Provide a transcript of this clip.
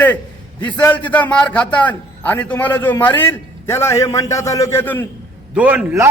दिसल तिथं मार खातान आणि तुम्हाला जो मारील त्याला हे मंठा तालुक्यातून 2 लाख.